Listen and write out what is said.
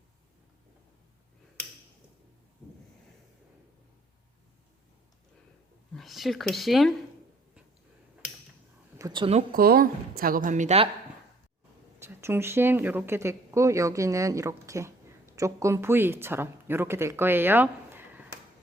실크심 붙여놓고 작업합니다. 자, 중심 이렇게 됐고 여기는 이렇게 조금 V처럼 이렇게 될 거예요.